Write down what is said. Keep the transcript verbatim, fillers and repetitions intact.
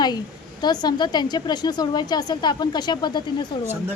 नाही, तर समजा त्यांचे प्रश्न सोडवायचे असेल तर आपण कशा पद्धतीने सोडवाल?